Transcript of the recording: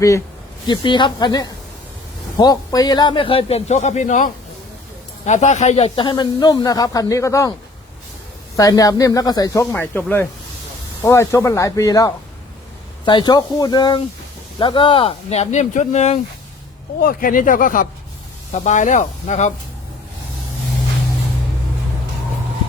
ปีกี่ปีครับคันนี้6 ปีแล้วไม่เคยเปลี่ยนโช้คครับพี่น้อง นะถ้าใครอยากจะให้มันนุ่มนะครับคันนี้ก็ต้อง ใส่แหนบนิ่มแล้วก็ใส่โช้คใหม่จบเลย เพราะว่าโช้คมันหลายปีแล้ว ใส่โช้คคู่หนึ่งแล้วก็แหนบนิ่มชุดหนึ่ง โอ้แค่นี้เจ้าก็ขับ สบายแล้วนะครับ